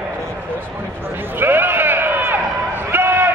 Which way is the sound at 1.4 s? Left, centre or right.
Right.